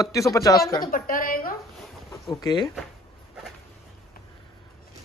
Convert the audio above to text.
3250 का दुपट्टा रहेगा। ओके।